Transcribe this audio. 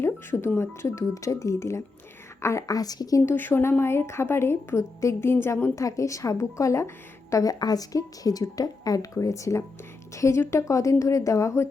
শুধুমাত্র দুধটা দিয়ে দিলাম। আর আজকে কিন্তু সোনা মায়ের খাবারে প্রত্যেক দিন যেমন থাকে সাবু কলা, তবে আজকে খেজুরটা অ্যাড করেছিলাম। খেজুরটা কদিন ধরে দেওয়া হচ্ছে।